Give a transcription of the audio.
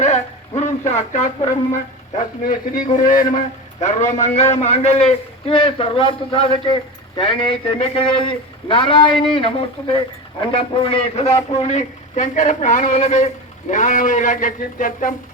ಗುರು ಸಾಕ್ಷಾತ್ ಪರಬ್ರಹ್ಮ ತಸ್ಮೈ ಶ್ರೀ ಗುರುವೇ ನಮಃ. ಸರ್ವಮಂಗಳ ಮಾಂಗಲ್ಯೆ ಶಿವೇ ಸರ್ವಾರ್ಥ ಸಾಧಕೆ ಶರಣೇ ತ್ರ್ಯಂಬಕೆ ದೇವಿ ನಾರಾಯಣಿ ನಮೋಸ್ತುತೆ. ಅನ್ನಪೂರ್ಣಿ ಸದಾಪೂರ್ಣಿ ಶಂಕರ ಪ್ರಾಣವಲ್ಲಭೆ ಜ್ಞಾನ ವೈರಾಗ್ಯ ಸಿದ್ಧ್ಯರ್ಥಂ.